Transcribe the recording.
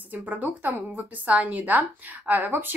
С этим продуктом в описании, да. В общем,